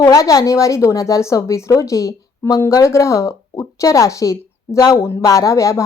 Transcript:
16 जानेवारी 2026 रोजी मंगळ ग्रह उच्च राशीत जाऊन 12व्या.